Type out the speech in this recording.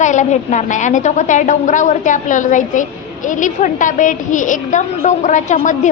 बघायला भेटणार नाही. आणि तो का त्या डोंगरावरती आपल्याला जायचंय. एलिफंटा बेट ही एकदम डोंगराच्या मध्ये.